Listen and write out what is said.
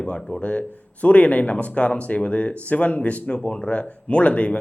வழிபாட்டோடு சூரியனை நமஸ்காரம் செய்வது, சிவன், விஷ்ணு போன்ற மூல தெய்வ.